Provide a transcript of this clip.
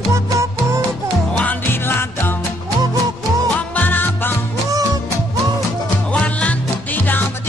One dee la dum. One ba da bum. One la dee dum.